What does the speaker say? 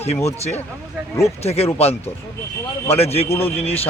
Theme হচ্ছে রূপ থেকে রূপান্তর, মানে যে কোনো জিনিস।